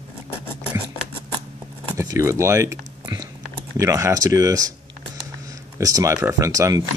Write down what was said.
If you would like. You don't have to do this. It's to my preference. I'm